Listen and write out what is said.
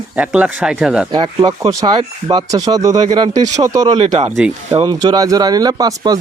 1,60,000। 1,60,000, বাচ্চা সহ দুধের গ্যারান্টি 17 লিটার। জি। এবং জোড়ায় জোড়ায় নিলে 5 5।